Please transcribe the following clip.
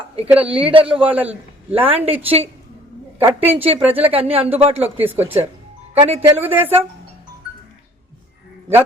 ఇక్కడ లీడర్లు వాళ్ళ ల్యాండ్ ఇచ్చి కట్టించి ప్రజలకు అన్ని అందుబాటులోకి తీసుకొచ్చారు. కానీ తెలుగుదేశం.